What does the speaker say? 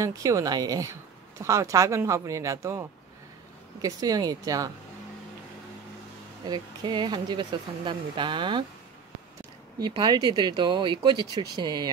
키운 아이예요. 작은 화분이라도 이렇게 수영이 있죠. 이렇게 한 집에서 산답니다. 이 발디들도 이 꼬지 출신이에요.